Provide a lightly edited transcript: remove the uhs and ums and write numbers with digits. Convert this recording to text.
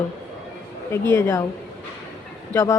এগিয়ে যাও। জবাব।